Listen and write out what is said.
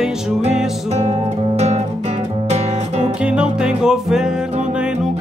Tem juízo, o que não tem governo nem nunca.